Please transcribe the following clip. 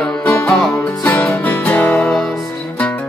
Will all return to dust.